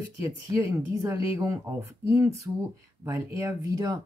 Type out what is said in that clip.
Jetzt hier in dieser Legung auf ihn zu, weil er wieder